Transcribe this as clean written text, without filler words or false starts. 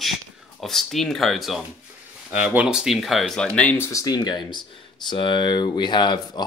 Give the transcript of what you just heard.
Of Steam codes on. Well, not Steam codes, like names for Steam games. So we have a